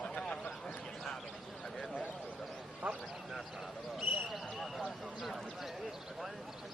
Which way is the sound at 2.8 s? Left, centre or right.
Right.